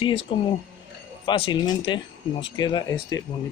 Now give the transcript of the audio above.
Es como fácilmente nos queda este bonito.